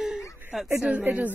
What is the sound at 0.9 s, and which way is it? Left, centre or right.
Speech, right.